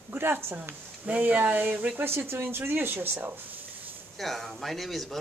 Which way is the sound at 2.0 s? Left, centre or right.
Right.